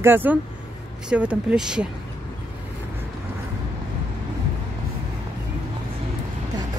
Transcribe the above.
Газон, все в этом плюще. Так.